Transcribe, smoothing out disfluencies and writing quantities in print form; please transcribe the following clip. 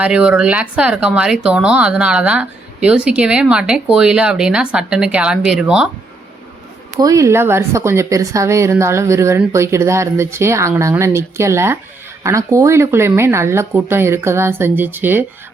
மாதிரி ஒரு ரிலாக்ஸாக இருக்க மாதிரி தோணும். அதனால தான் யோசிக்கவே மாட்டேன். கோயில் அப்படின்னா சட்டுன்னு கிளம்பிடுவோம். கோயிலில் வரிசை கொஞ்சம் பெருசாகவே இருந்தாலும் விறுவிறுன்னு போய்க்கிட்டு தான் இருந்துச்சு. அங்கே நிற்கலை. ஆனால் கோயிலுக்குள்ளேயுமே நல்ல கூட்டம் இருக்க தான் செஞ்சிச்சு.